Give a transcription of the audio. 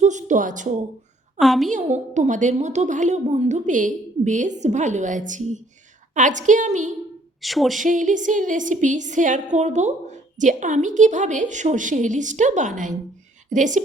সুস্থ আছো। আমিও তোমাদের মতো ভালো বন্ধু পেয়ে বেশ ভালো আছি। আজকে আমি সর্ষে ইলিশের রেসিপি শেয়ার করব যে আমি কিভাবে সর্ষে ইলিশটা বানাই। রেসিপি।